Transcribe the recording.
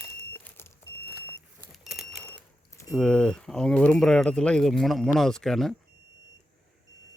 இது அவங்க விரும்புகிற இடத்துல இது மூணாவது ஸ்கேனு.